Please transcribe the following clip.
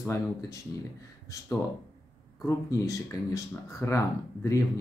С вами уточнили, что крупнейший, конечно, храм древнего.